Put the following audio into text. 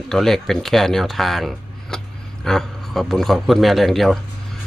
ตัวเลขเป็นแค่แนวทาง เอาขอบบุญขอบคุณแม่แรงเดียว